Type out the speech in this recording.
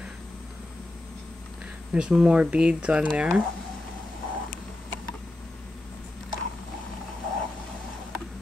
There's more beads on there.